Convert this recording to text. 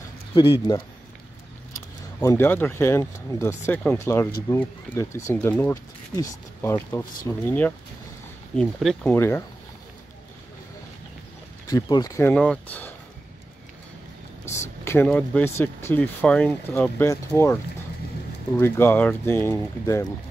Pridna. On the other hand, the second large group that is in the northeast part of Slovenia, in Prekmurje, people cannot basically find a bad word regarding them.